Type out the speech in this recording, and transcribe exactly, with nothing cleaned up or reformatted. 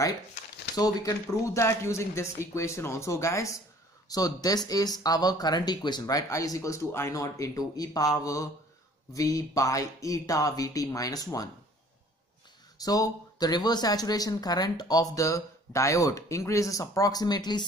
Right? So we can prove that using this equation also, guys. So this is our current equation, right? I is equals to I naught into e power V by eta V T minus one. So the reverse saturation current of the diode increases approximately